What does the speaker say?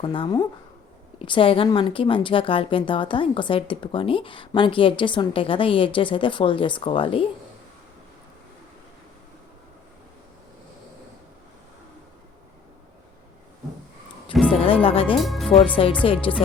చేసుకుందాము. ఇటు సైడ్ కానీ మనకి మంచిగా కాలిపోయిన తర్వాత ఇంకో సైడ్ తిప్పుకొని మనకి ఎడ్జెస్ ఉంటాయి కదా, ఈ ఎడ్జెస్ అయితే ఫోల్డ్ చేసుకోవాలి. చూస్తారు కదా, ఇలాగైతే 4 సైడ్స్ ఎడ్జెస్.